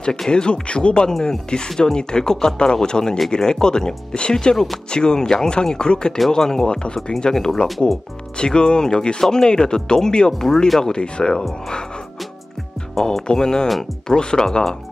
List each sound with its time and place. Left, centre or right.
0.3 s speech: left
13.3 s speech: centre